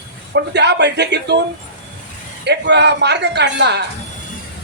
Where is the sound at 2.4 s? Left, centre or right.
Right.